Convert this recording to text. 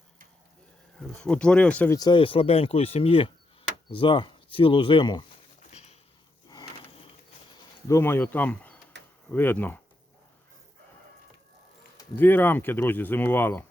Утворився від цієї слабенької сім'ї за цілу зиму. Думаю, там видно. Дві рамки, друзі, зимувало.